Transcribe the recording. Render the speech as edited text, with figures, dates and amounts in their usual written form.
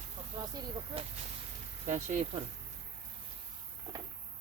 Bak Rasili bakıyor. Ben şey yaparım.